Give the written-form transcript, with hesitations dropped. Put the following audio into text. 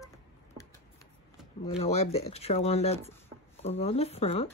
I'm gonna wipe the extra one that's over on the front.